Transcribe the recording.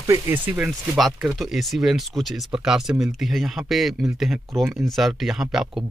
पे AC vents की बात करें तो एसी वेंट्स कुछ इस प्रकार से मिलती है। यहाँ पे मिलते हैं क्रोम इंसर्ट, यहाँ पे आपको।